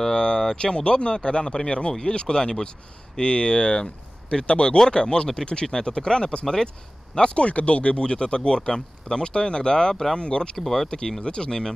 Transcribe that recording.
Чем удобно, когда, например, ну, едешь куда-нибудь и перед тобой горка, можно переключить на этот экран и посмотреть, насколько долгой будет эта горка, потому что иногда прям горочки бывают такими затяжными.